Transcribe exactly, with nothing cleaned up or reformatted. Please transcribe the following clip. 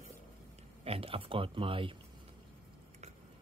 And I've got my.